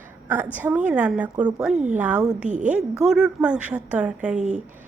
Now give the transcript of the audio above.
আজ আমি রান্না করব লাউ দিয়ে গরুর মাংসের তরকারি।